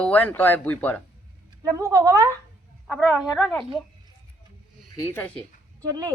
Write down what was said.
હોય ને તો એ ભૂઈ પર. એટલે હું કહું ખબર, આપણે હેડો ને હેડીએ. ફી થશે. કેટલી?